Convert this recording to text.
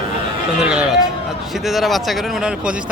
সুন্দর কালার বাচ্চা। আর শীতে যারা বাচ্চা করেন মোটামুটি 25।